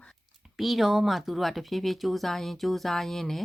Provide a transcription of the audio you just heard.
ပြီးတော့မှသူတို့ကတဖြည်းဖြည်းစူးစမ်းရင်းစူးစမ်းရင်းနဲ့။